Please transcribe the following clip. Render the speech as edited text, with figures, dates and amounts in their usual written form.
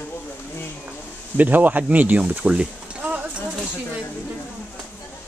بدها واحد medium بتقول لي. آه، أصغر شيء هيك.